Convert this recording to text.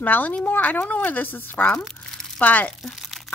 Smell anymore. I don't know where this is from, but